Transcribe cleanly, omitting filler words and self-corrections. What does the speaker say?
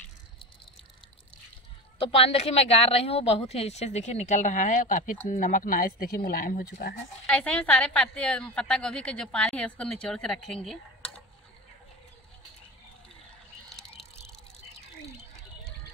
तो पानी देखिए मैं गार रही हूँ, बहुत ही अच्छे से देखिए निकल रहा है और काफ़ी नमक नाइस देखिए मुलायम हो चुका है। ऐसे ही सारे पत्ता गोभी के जो पानी है उसको निचोड़ के रखेंगे।